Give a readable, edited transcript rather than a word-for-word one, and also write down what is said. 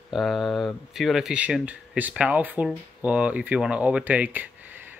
Fuel efficient, it's powerful, or if you want to overtake.